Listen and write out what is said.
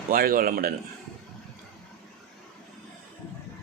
வாழ்க வளமுடன்.